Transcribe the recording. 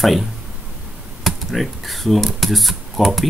File, right? So just copy.